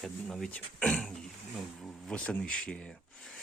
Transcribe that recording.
Я навіть, ну, восени ще.